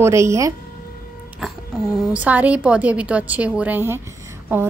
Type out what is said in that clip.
हो रही है। सारे ही पौधे अभी तो अच्छे हो रहे हैं। और।